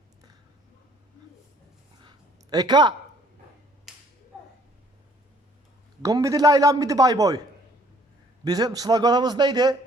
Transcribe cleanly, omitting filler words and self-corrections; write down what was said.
Eka. Gumbidi laylan bidi bay boy. Bizim sloganımız neydi?